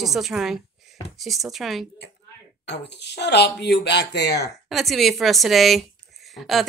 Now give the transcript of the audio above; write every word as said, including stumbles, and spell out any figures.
She's still trying. She's still trying. I would shut up, you back there. And that's gonna be it for us today. Uh,